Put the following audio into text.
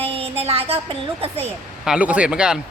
ในไลน์ก็เป็นลูกเกษตร ลูกเกษตรเหมือนกัน